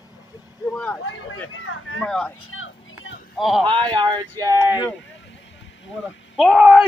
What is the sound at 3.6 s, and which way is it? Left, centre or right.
Speech, centre.